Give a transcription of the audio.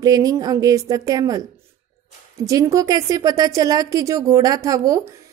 Complaining against the camel. जिनको कैसे पता चला कि जो घोड़ा था वो